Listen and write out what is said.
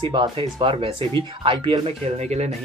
सी बात है, इस बार वैसे भी आईपीएल में खेलने के लिए नहीं।